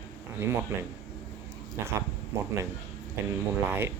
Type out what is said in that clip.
อันนี้โหมด1นะครับ โหมด1เป็น Moonlight